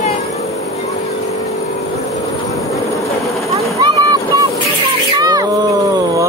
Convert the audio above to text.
ओ।